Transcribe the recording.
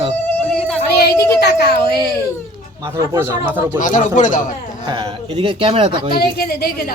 আরে এইদিকে তাকাও, এই। মাথার উপরে দাও, মাথার উপরে। মাথার উপরে দাও হাতটা। হ্যাঁ, এদিকে ক্যামেরা তাকাও। হাতটা রেখে দে, দেখে দাও।